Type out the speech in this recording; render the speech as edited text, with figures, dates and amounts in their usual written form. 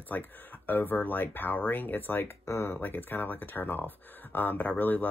It's like over like powering. It's like it's kind of like a turn off. But I really love